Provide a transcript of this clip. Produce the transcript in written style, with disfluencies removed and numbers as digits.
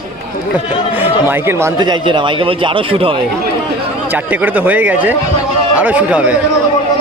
Michael মানতে চাইছে না, মাইকেল বলছে আরও শ্যুট হবে। চারটে করে তো হয়ে গেছে, আরও শ্যুট হবে।